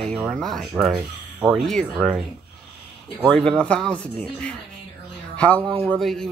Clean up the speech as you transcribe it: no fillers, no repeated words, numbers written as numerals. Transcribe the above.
Or a night. Right. Or a year. Right. Or even 1,000 years. How long were they even?